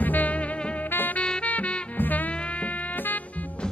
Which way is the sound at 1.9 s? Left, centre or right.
Left.